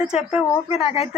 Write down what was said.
చెప్పే ఓపిక నాకైతే.